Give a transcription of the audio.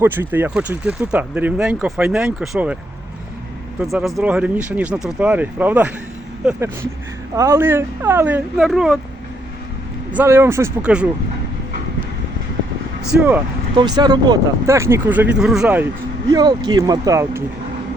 Хочу йти, я хочу йти тут, де рівненько, файненько, що ви? Тут зараз дорога рівніша, ніж на тротуарі, правда? Але, народ! Зараз я вам щось покажу. Все, то вся робота. Техніку вже відгружають. Йолки-моталки.